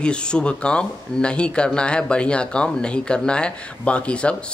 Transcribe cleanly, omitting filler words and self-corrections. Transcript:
भी शुभ काम नहीं करना है, बढ़िया काम नहीं करना है, बाकी सब।